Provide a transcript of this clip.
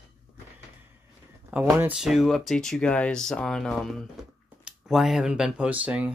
I wanted to update you guys on why I haven't been posting.